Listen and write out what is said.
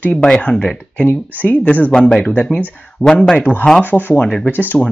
by 100. Can you see this is 1 by 2? That means 1 by 2, half of 400, which is 200.